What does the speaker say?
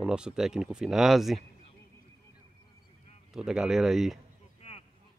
O nosso técnico Finazzi. Toda a galera aí.